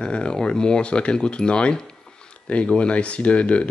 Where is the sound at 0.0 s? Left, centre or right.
Centre.